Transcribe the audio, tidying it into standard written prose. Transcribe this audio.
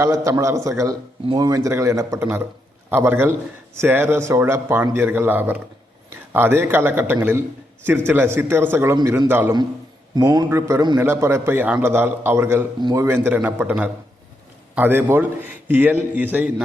தமிழரசர்கள் மூவேந்தர்கள் எனப்பட்டனர். அவர்கள் சேர, சோழ, பாண்டியர்கள் ஆவர். அதே காலகட்டங்களில் சிற்சில சிற்றரசுகளும் இருந்தாலும் மூன்று பெரும் நிலப்பரப்பை ஆண்டதால் அவர்கள் மூவேந்தர் எனப்பட்டனர். அதேபோல் இயல், இசை,